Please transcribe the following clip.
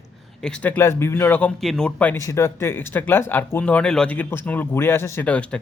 Extra class বিভিন্ন রকম, কে note পায়নি সেটাও একটা এক্সট্রা ক্লাস, আর কোন ধরনের লজিকের প্রশ্নগুলো ঘুরে আসে সেটাও এক্সট্রা।